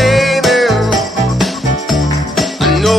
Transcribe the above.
Baby, I know.